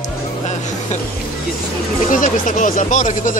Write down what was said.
E cos'è questa cosa? Bora, che cos'è?